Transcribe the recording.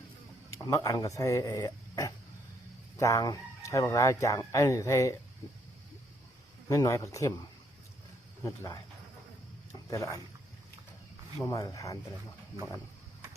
บางอันก็ใส่ จางใส่บางรายจางไอ้นี่ใส่ น้อยๆผัดเข้ม เงืดหลาย แต่ละอัน บ่มาตรฐานไปเลยเนาะบางอัน